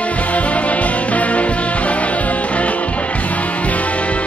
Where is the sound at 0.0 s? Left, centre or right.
Left.